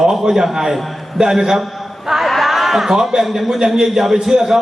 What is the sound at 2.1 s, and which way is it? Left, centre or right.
Speech, centre.